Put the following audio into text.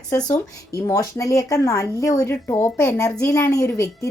സക്സസും ഇമോഷണലിയൊക്കെ നല്ല ഒരു ടോപ്പ് എനർജിയിലാണ് ഈ ഒരു വ്യക്തി.